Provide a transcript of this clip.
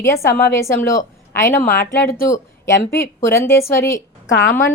Media సమావేశంలో ఆయన మాట్లాడుతూ ఎంపీ పురంధేశ్వరి కామన్.